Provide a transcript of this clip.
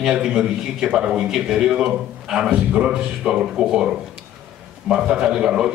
Μια δημιουργική και παραγωγική περίοδο ανασυγκρότησης του αγροτικού χώρου. Με αυτά τα λίγα λόγια.